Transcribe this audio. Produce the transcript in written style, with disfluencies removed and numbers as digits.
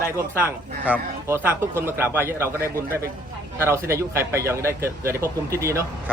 ได้ร่วมสร้าง ครับ พอสร้างปุ๊บคนมากราบไหว้เยอะเราก็ได้บุญได้ไปถ้าเราสิ้นอายุใครไปยังได้เกิดในภพภูมิที่ดีเนาะ